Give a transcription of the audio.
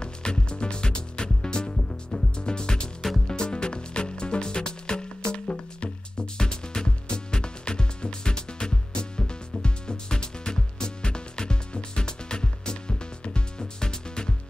(no speech)